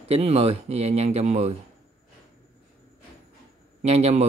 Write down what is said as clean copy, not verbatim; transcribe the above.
9 10, như vậy nhân cho 10. Nhân cho 10.